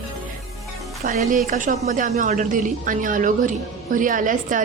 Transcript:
Finally एका शॉपमध्ये आम्ही ऑर्डर दिली आणि आलो घरी. घरी आल्यास त्या.